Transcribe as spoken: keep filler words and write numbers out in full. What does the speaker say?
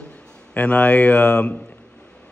And I um,